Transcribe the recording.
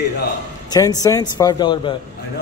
10 cents, $5 bet.